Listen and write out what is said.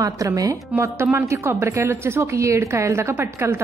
మాత్రమే. మొత్తం మనకి కొబ్బరికాయలు వచ్చేసి ఒక 7 కాయల దాకా పట్టుకెళ్తారు.